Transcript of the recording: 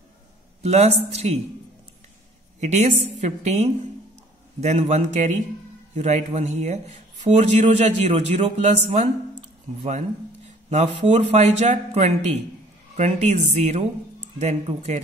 plus 3, it is 15, then 1 carry, you write 1 here. 4 0 ja 0, 0 plus 1 1. Now 4 5 ja 20, 20 0, then 2 carry.